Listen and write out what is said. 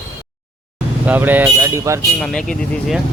તો આપણે ગાડી પાર્કિંગમાં મેકી દીધી છે.